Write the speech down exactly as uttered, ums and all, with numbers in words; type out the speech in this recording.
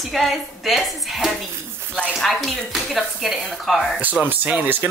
You guys, this is heavy. Like, I can even pick it up to get it in the car. That's what I'm saying. It's gonna